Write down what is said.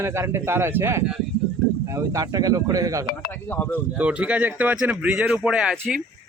কারেন্টের তার আছে, হ্যাঁ, ওই তারটাকে লক্ষ্য রেখে কাকা। তো ঠিক আছে, দেখতে পাচ্ছেন ব্রিজের উপরে আছি।